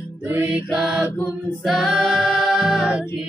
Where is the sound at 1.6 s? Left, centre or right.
Centre.